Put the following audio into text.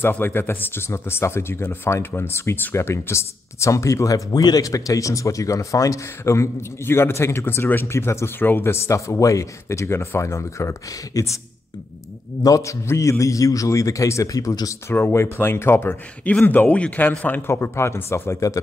Stuff like that. That is just not the stuff that you're going to find when street scrapping. Just some people have weird expectations what you're going to find. You got to take into consideration people have to throw this stuff away that you're going to find on the curb. It's not really usually the case that people just throw away plain copper, even though you can find copper pipe and stuff like that.